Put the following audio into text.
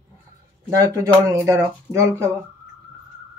দাঁড়াও একটু জল নিই, দাঁড়াও জল খাওয়া।